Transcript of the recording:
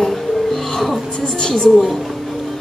哦，真是气死我了。